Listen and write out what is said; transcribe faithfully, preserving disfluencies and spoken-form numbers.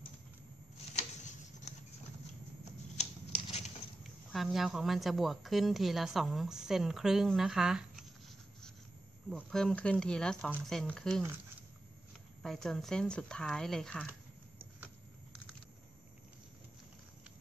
ความยาวของมันจะบวกขึ้นทีละสองเซนครึ่งนะคะ บวกเพิ่มขึ้นทีละสองเซนครึ่ง ไปจนเส้นสุดท้ายเลยค่ะ